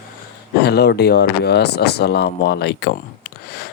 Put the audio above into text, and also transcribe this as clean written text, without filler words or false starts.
Hello dear viewers, আসসালামু আলাইকুম।